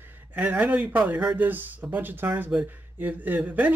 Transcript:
And I know you probably heard this a bunch of times, but if Avengers